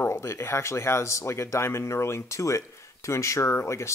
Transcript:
It actually has like a diamond knurling to it to ensure like a